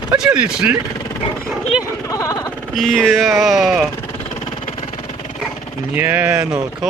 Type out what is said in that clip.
A gdzie licznik? Nie ma. Ja. Nie no,